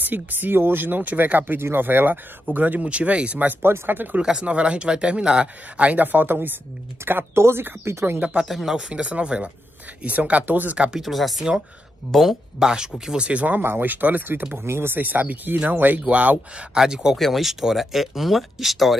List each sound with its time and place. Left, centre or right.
0.0 s speech: right
3.6 s speech: right
4.2 s speech: centre; by 6.6 s right
7.0 s speech: right
8.5 s speech: centre
8.7 s speech: centre; by 10.8 s right
11.0 s speech: centre
13.2 s speech: right
13.6 s speech: right
14.6 s speech: right
15.0 s speech: right
16.1 s speech: right
16.7 s speech: centre
17.2 s speech: centre